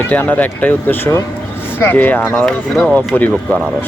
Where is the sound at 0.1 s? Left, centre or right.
Left.